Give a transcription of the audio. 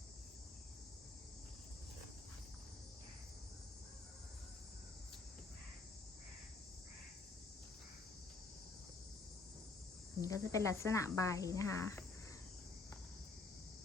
นี่ก็จะเป็นลักษณะใบนะคะ